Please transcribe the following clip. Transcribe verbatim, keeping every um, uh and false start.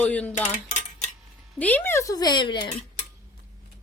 Oyunda. Değil mi Yusuf Evrim?